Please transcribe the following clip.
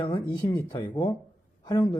20리터이고 활용도.